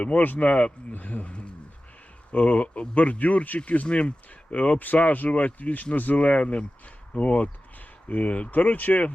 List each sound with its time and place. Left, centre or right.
0.3 s speech: left
0.9 s speech: left
2.3 s speech: left
3.6 s speech: left